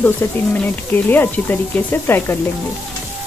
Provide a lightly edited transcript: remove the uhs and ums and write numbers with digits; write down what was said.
2 से 3 मिनट के लिए अच्छी तरीके से फ्राई कर लेंगे।